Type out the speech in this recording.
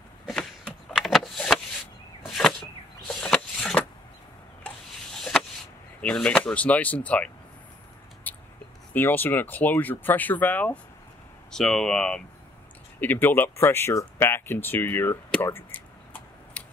And you're going to make sure it's nice and tight. Then you're also going to close your pressure valve so you can build up pressure back into your cartridge.